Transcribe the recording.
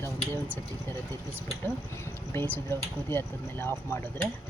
ಒಂದೇ ಒಂದು ಸತಿ ಈ ಥರ ತಿರುಗಿಸ್ಬಿಟ್ಟು ಬೇಯಿಸಿದ್ರೆ ಒಂದು ಕುದಿ ಹತ್ತದ ಮೇಲೆ ಆಫ್ ಮಾಡಿದ್ರೆ.